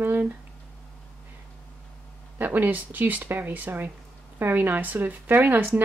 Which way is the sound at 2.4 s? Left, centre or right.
Right.